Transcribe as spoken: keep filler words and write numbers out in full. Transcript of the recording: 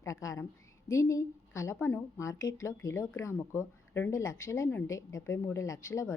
ప్రకారం దీని కలపను మార్కెట్లో కిలోగ్రాముకు రెండు లక్షల నుండి డెబ్బై మూడు లక్షల వరకు.